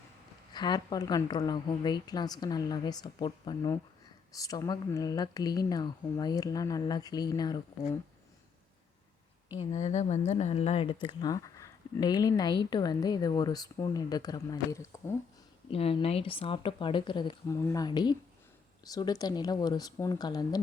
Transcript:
Hair fall control ஆகும், wait லாஸ்க்கு நல்லாவே support பண்ணும், ஸ்டொமக் நல்லா க்ளீன் ஆகும், வயிறுலாம் நல்லா க்ளீனாக இருக்கும். இந்த இதை வந்து நல்லா எடுத்துக்கலாம். டெய்லி நைட்டு வந்து இது ஒரு ஸ்பூன் எடுக்கிற மாதிரி இருக்கும். நைட்டு சாப்பிட்டு படுக்கிறதுக்கு முன்னாடி சுடு தண்ணியில் ஒரு ஸ்பூன் கலந்து.